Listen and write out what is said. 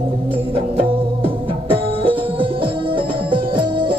ഇരുന്നോ.